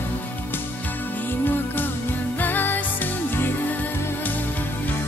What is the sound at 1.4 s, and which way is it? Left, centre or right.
Music, left.